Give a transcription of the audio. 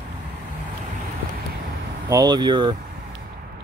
All of your